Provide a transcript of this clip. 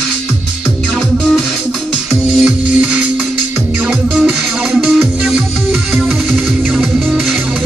(no speech)